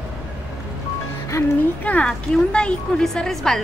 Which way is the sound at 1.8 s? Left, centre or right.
Left.